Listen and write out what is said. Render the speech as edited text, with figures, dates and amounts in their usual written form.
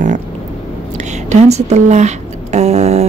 Dan setelah